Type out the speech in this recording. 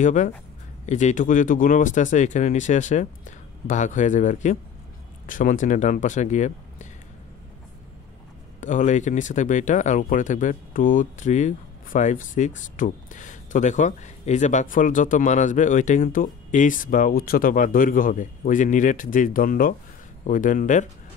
হবে? এই যে এইটুকু যেহেতু গুণ অবস্থায় আছে, এখানে নিচে এসে ভাগ হয়ে যাবে আর কি, সমান চিহ্নের ডান পাশে গিয়ে। তাহলে এখানে নিচে থাকবে এটা, আর উপরে থাকবে 2 3 5 6 2। তো দেখো, এই যে ভাগফল যত মান আসবে ওইটা কিন্তু এইচ বা উচ্চতা বা দৈর্ঘ্য হবে, ওই যে নিরেট যে দণ্ড, ওই দণ্ডের।